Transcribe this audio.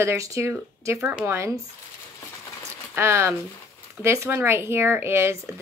So there's two different ones. This one right here is